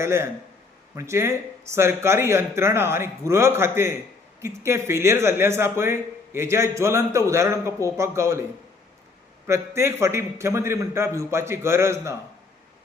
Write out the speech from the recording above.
कार्यालयान. म्हणजे सरकारी यंत्रणा आनी गृह खातें कितकें फेलियर जाल्लें आसा पळय, हेजें ज्वलंत उदाहरण आमकां पळोवपाक गावलें. प्रत्येक फावटी मुख्यमंत्री म्हणटा भिवपाची गरज ना.